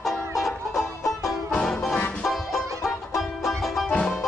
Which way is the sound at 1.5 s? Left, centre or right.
Centre.